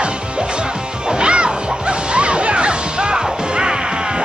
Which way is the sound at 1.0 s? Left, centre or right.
Right.